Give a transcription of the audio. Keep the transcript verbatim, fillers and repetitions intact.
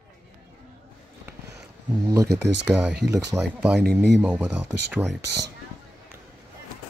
Look at this guy. He looks like Finding Nemo without the stripes.